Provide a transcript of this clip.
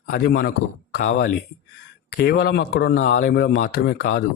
అది మనకు కావాలి. కేవలం అక్కడున్న ఆలయంలో మాత్రమే కాదు.